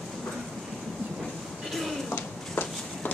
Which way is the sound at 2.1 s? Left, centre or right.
Left.